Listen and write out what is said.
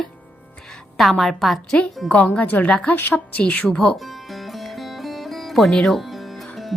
তামার পাত্রে গঙ্গা জল রাখা সবচেয়ে শুভ। 15।